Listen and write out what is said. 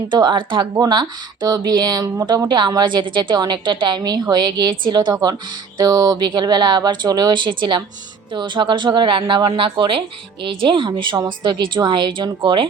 তো আর থাকবো না। তো মোটামুটি আমরা যেতে যেতে অনেকটা টাইমই হয়ে গিয়েছিল তখন। তো বিকেলবেলা আবার চলেও এসেছিলাম। তো সকাল সকাল রান্না বান্না করে এই যে আমি সমস্ত কিছু আয়োজন করে।